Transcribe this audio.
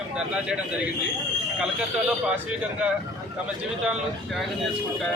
ధర్నా చేయడం జరిగింది. కలకత్తాలో పాశవికంగా తమ జీవితాలను త్యాగం చేసుకుంటా.